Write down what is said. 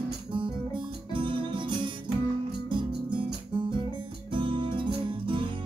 (no speech)